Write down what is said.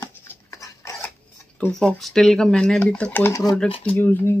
तो फॉक्सटेल का मैंने अभी तक कोई प्रोडक्ट यूज़ नहीं।